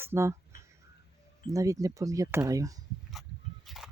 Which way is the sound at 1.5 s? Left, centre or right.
Centre.